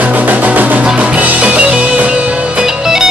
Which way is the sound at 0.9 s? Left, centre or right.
Right.